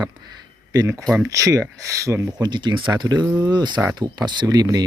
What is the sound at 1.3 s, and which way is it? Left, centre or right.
Speech, right.